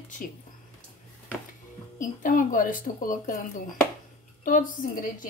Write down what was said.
Então, agora eu estou colocando todos os ingredientes.